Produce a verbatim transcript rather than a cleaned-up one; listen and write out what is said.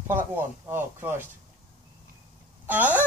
Palette one. Oh, Christ. Ah!